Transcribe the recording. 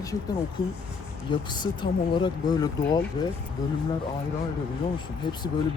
Gerçekten okul yapısı tam olarak böyle doğal ve bölümler ayrı ayrı, biliyor musun? Hepsi böyle.